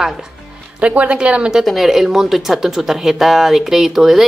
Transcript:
Paga. Recuerden claramente tener el monto exacto en su tarjeta de crédito o de